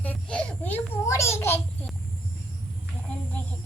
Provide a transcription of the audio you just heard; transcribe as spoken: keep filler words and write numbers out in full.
উনি পড়ে গেছে। এখানে রেখে।